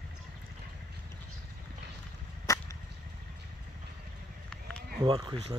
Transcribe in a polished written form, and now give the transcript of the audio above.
Ovako izgleda.